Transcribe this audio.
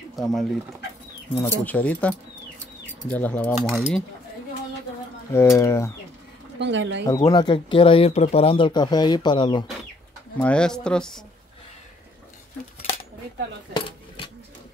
Tamalito. Una cucharita. Ya las lavamos allí. Póngalo ahí. ¿Alguna que quiera ir preparando el café ahí para los maestros? Ahorita lo hacemos.